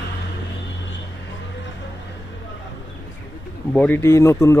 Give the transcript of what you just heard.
বডিটি নতুন।